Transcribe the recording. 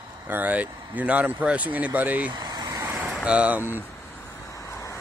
All right, you're not impressing anybody.